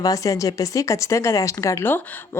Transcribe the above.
నివాసి అని చెప్పేసి ఖచ్చితంగా రేషన్ కార్డులో.